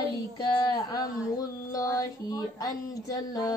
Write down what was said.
أمر الله أنزل.